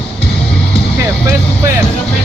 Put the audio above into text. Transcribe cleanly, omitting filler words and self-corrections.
โอเค face to face.